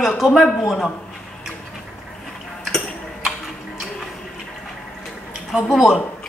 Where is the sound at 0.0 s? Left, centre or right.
Centre.